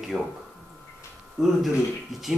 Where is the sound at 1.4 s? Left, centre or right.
Centre.